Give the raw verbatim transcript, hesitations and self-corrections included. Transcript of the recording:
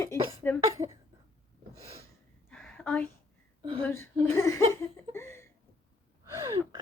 İçtim. Ay dur.